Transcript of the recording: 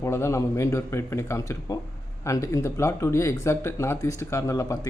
போல் தான் நம்ம main door provide பண்ணி காமிச்சிருப்போம். அண்ட் இந்த பிளாட்டுடைய exact north east கார்னரில் பார்த்தீங்கன்னா.